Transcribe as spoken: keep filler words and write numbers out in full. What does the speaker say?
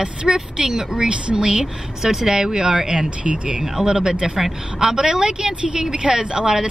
Thrifting recently, so today we are antiquing, a little bit different. Um, but I like antiquing because a lot of the